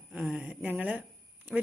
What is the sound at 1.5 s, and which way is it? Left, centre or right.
Speech, centre.